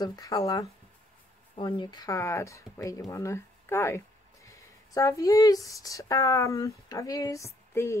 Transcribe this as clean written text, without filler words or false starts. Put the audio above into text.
Of colour on your card where you want to go. So I've used the